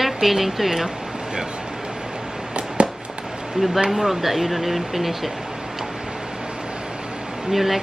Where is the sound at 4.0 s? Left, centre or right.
Centre.